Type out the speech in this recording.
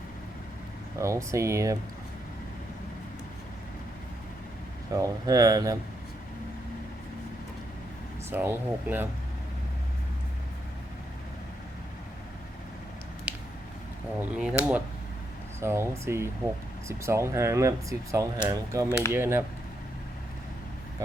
24ครับ 25นะครับ 26นะครับ มีทั้งหมด 2 4 6 12 หางนะครับ12 หางก็ไม่เยอะนะครับ